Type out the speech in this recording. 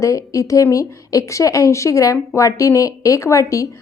इथे मी 180 ग्रॅम वाटीने एक वाटी.